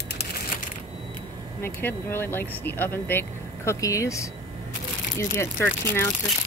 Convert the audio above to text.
My kid really likes the oven baked cookies. You get 13 ounces.